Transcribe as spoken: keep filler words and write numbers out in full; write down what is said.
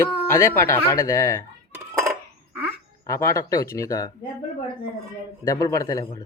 అదే పాట పాడేదే? ఆ పాట ఒకటే వచ్చి నీకా? దెబ్బలు పడతాయి. దెబ్బలు పడతాయిలే పాడు.